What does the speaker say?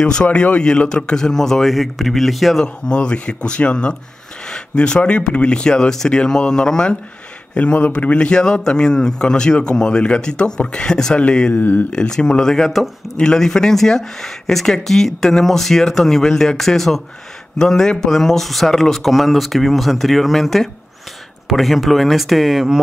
Usuario y el otro que es el modo privilegiado, modo de ejecución, ¿no? De usuario y privilegiado, este sería el modo normal. El modo privilegiado, también conocido como del gatito, porque sale el símbolo de gato. Y la diferencia es que aquí tenemos cierto nivel de acceso, donde podemos usar los comandos que vimos anteriormente. Por ejemplo, en este